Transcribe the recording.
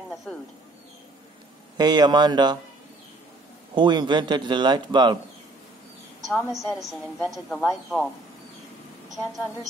The food. Hey Amanda, who invented the light bulb? Thomas Edison invented the light bulb. Can't understand.